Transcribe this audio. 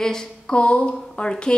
Is Ko or K.